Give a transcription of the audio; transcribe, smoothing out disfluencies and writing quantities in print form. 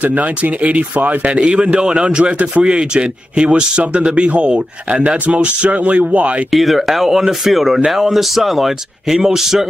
In 1985, and even though an undrafted free agent, he was something to behold, and that's most certainly why, either out on the field or now on the sidelines, he most certainly